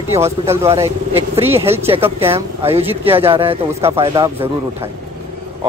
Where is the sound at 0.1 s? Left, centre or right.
Centre.